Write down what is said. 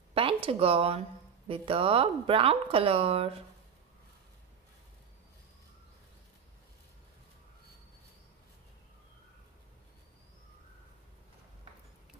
Pentagon with a brown color.